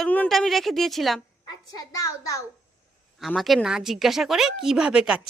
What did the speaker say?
উনুনটা আমি রেখে দিয়েছিলাম। আচ্ছা দাও দাও। আমাকে না জিজ্ঞাসা করে কিভাবে কাচ্ছি।